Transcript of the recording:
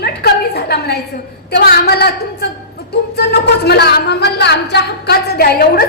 उलट कमी झाला म्हणायचं. तेव्हा आम्हाला तुमचं तुमचं नकोच, मला आम्हाला आमच्या हक्काचं द्या एवढंच.